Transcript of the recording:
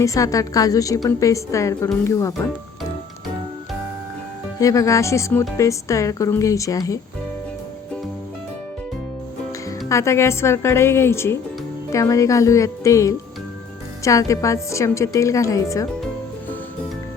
7-8 काजूची पण पेस्ट तयार करून घेऊ आपण. हे बघा, अशी स्मूथ पेस्ट तयार करून घ्यायची आहे. आता गॅसवर कढई घ्यायची, त्यामध्ये घालूयात तेल. 4 ते 5 चमचे तेल घालायचं.